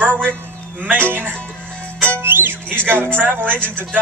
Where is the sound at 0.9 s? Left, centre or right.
Right.